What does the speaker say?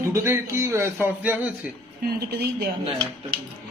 দুটোতে কি সস দেওয়া হয়েছে? হুম, দুটোতেই দেওয়া হয়েছে। না, একটা।